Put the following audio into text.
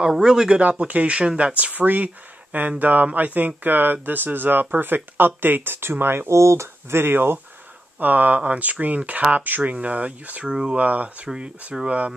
A really good application that's free, and I think this is a perfect update to my old video on screen capturing through.